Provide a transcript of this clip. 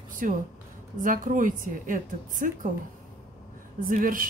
Все, закройте этот цикл, завершите.